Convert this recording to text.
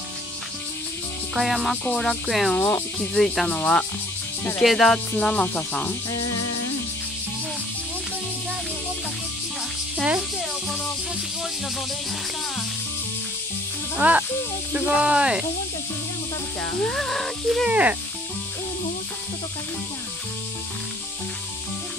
岡山後楽園を築いたのは池田綱政さん。もう本当にザ・日本だけが。え？見てよ、このかき氷ののれんとさ。あ、すごい。おもちゃきびだんご食べちゃう。うわー、綺麗。桃ソフトとかいいじゃん。